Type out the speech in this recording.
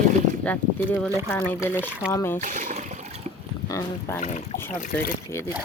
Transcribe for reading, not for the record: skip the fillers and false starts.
রাত্রিরে বলে পানি দিলে সমেশ পানি সব ধরে থুয়ে দিলাম।